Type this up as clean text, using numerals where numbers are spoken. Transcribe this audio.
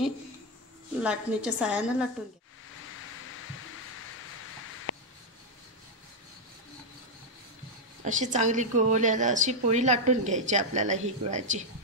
लाटणीच्या साहाय्याने लाटून घ्या. अशी चांगली गोल्याला अशी पोळी लाटून घ्यायची आपल्याला ही गुळाची.